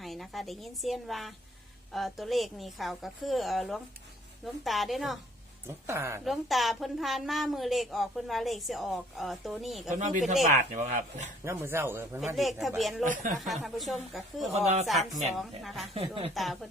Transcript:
ให้นะคะได้ยินเซียนว่าตัวเลขนี่เขาก็คือหลวงตาได้เนาะ หลวงตา หลวงตาเพิ่นผ่านมามือเลขออกเพิ่นว่าเลขสิออกตัวนี้ก็ เพิ่นมา คือเป็นเลข บิณฑบาตเนี่ยบ่ครับ น้ำมือเศร้าเออเพิ่นมา เป็นเลขทะเบียนรถนะคะท่านผู้ชมก็คือออก32นะคะหลวงตาเพิ่น